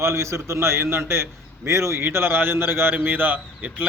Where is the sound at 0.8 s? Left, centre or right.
Right.